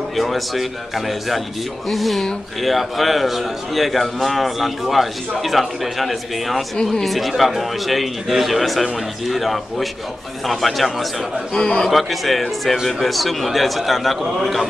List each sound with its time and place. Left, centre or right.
0.1 s a man's voice: centre
6.8 s a man's voice: centre
7.1 s a man's voice: centre
11.5 s a man's voice: centre
11.9 s a man's voice: centre